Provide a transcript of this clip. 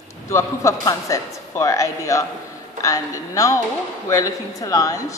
Do a proof of concept for our idea, and now we're looking to launch.